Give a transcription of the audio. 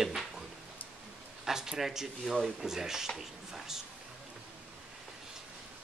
می‌کنه از تراژدی های گذشته فرض.